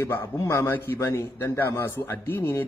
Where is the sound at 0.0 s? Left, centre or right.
Left.